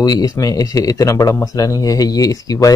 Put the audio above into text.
कोई इसमें इसे इतना बड़ा मसला नहीं है। ये इसकी वायर।